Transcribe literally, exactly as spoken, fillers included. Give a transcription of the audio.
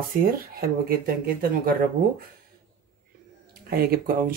عصير حلو جدا جدا، وجربوه هيعجبكم قوي.